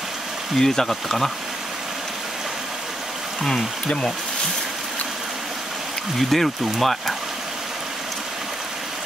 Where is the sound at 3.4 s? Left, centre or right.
Centre.